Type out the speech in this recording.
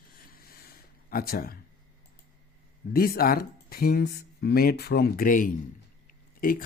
আচ্ছা, these are things made from grain. এই।